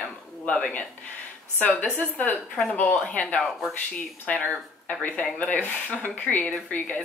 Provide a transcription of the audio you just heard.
I'm loving it. So this is the printable handout, worksheet, planner, everything that I've created for you guys.